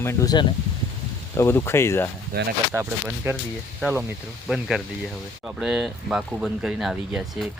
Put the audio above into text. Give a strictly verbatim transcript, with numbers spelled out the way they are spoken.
મીંડું છે ને તો બધું ખાઈ જાય, તો એના કરતાં આપણે બંધ કરી દઈએ. ચાલો મિત્રો, બંધ કરી દઈએ. હવે આપણે બાકુ બંધ કરીને આવી ગયા છીએ.